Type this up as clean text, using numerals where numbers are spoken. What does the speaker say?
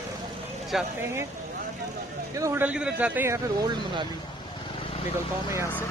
जाते हैं, ये तो होटल की तरफ जाते हैं या फिर ओल्ड मनाली निकलता हूँ मैं यहाँ से।